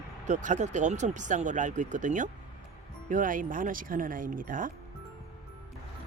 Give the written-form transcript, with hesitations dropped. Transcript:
또 가격대가 엄청 비싼 걸로 알고 있거든요. 요 아이 10,000원씩 하는 아이입니다.